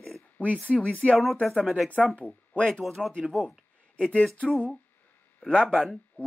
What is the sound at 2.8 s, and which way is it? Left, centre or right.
Speech, centre.